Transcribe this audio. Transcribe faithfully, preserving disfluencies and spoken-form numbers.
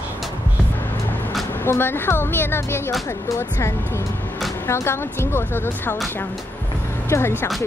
我们后面那边有很多餐厅，然后刚刚经过的时候都超香的，就很想去。